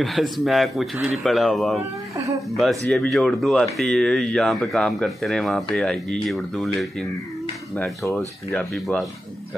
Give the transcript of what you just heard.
बस मैं कुछ भी नहीं पढ़ा हुआ हूँ, बस ये भी जो उर्दू आती है, यहाँ पे काम करते रहे वहाँ पे आएगी ये उर्दू, लेकिन मैं ठोस पंजाबी बात।